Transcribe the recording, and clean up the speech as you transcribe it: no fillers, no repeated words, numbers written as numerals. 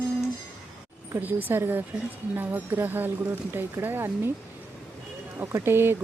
ఇక్కడ చూసారు కదా ఫ్రెండ్స్, నవగ్రహాలు కూడా ఉంటాయి ఇక్కడ. అన్నీ ఒకటే.